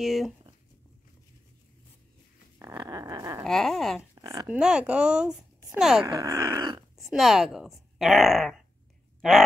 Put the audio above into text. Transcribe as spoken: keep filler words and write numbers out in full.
You. Ah, Snuggles, Snuggles, Snuggles. Arr. Arr.